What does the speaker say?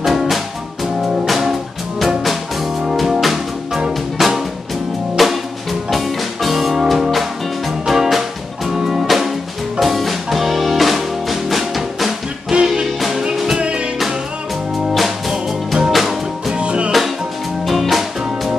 You need to get a leg up on the competition.